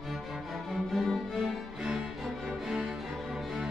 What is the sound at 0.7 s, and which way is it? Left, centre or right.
Music, centre.